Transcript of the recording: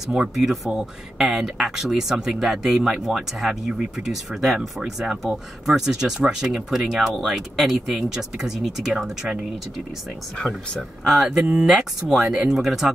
More beautiful and actually something that they might want to have you reproduce for them, for example, versus just rushing and putting out like anything just because you need to get on the trend or you need to do these things. 100%. The next one, and we're going to talk